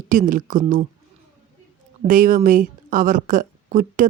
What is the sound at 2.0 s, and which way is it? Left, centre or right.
A woman's voice, right.